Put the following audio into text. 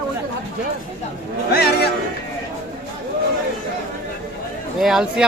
এই আলসিয়া।